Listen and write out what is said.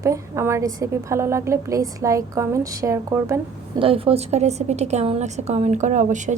আমার রেসিপি ভালো লাগলে please like, comment, share করবেন। দই ফুচকা রেসিপিটি কেমন লাগছে কমেন্ট করে অবশ্যই।